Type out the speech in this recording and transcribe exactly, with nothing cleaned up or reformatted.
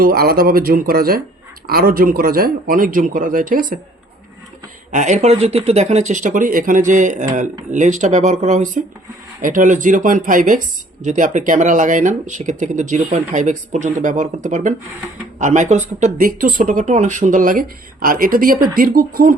আলাদাভাবে জুম করা যায়, আরও জুম করা যায়, অনেক জুম করা যায়, ঠিক আছে। আহ, এরপরে যদি একটু দেখানোর চেষ্টা করি, এখানে যে লেন্সটা ব্যবহার করা হয়েছে এটা হলো zero point five x. যদি আপনি ক্যামেরা লাগাই নেন সেক্ষেত্রে কিন্তু zero point five x পর্যন্ত ব্যবহার করতে পারবেন। আর মাইক্রোস্কোপটা দেখতেও ছোটোখাটো অনেক সুন্দর লাগে। আর এটা দিয়ে আপনি দীর্ঘক্ষণ।